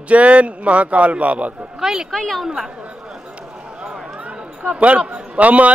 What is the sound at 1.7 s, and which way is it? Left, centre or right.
Speech, centre.